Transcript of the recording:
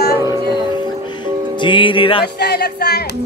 تيري. لك.